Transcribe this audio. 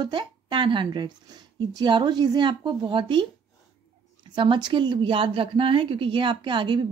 होते हैं 10 हंड्रेड्स। ये चारों चीज़ें आपको बहुत ही समझ के याद रखना है क्योंकि ये आपके आगे भी।